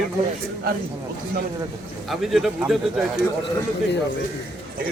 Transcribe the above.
আমি যেটা বোঝাতে চাইছি, অর্থনৈতিকভাবে।